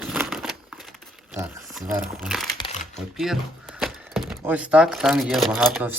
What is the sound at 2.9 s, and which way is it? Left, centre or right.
Speech, centre.